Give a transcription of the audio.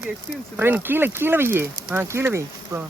பிரவீன், கீழே கீழே வையே. ஆ, கீழே வை. இப்போ.